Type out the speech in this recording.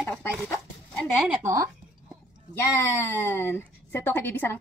Tapos tayo dito. And then, ito. Yan. So, ito kay Baby Sarang.